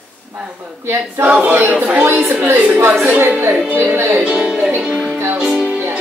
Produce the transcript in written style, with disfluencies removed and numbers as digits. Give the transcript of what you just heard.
Male vocal. Yeah, dark blue. The boys are blue. Right, so we're blue. We're blue. Pink girls. Yeah.